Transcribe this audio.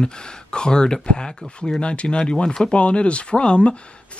Card pack of Fleer 1991 football, and it is from